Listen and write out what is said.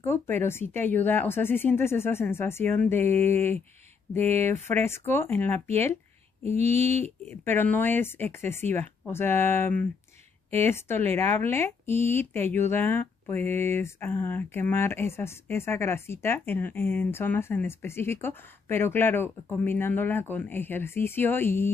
Pero sí te ayuda, o sea, sí sientes esa sensación de fresco en la piel, pero no es excesiva, o sea, es tolerable y te ayuda pues a quemar esa grasita en zonas en específico, pero claro, combinándola con ejercicio y